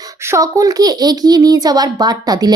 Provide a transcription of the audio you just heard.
সকলকে এগিয়ে নিয়ে যাওয়ার বার্তা দিলেন।